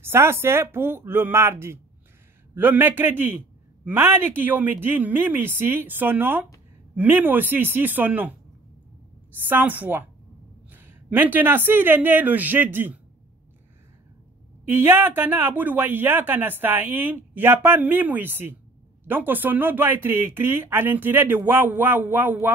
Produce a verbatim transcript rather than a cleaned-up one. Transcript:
Ça, c'est pour le mardi. Le mercredi, Maliki Yawmiddin, mim ici, son nom, mim aussi ici, son nom. Cent fois. Maintenant, s'il est né le jeudi, Iyyaka na'budu wa iyyaka nasta'in, il n'y a pas mim ici. Donc son nom doit être écrit à l'intérieur de wa wa wa wa.